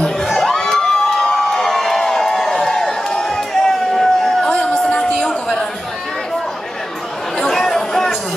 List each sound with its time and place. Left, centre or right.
0.0 s crowd: centre
4.5 s music: left
5.1 s a sound: centre
7.3 s chatter: centre